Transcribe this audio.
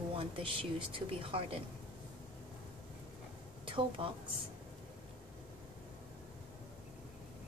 Want the shoes to be hardened. Toe box.